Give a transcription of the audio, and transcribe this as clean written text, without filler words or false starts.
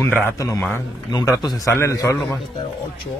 Un rato nomás. No, un rato se sale el sol nomás. Estar 8.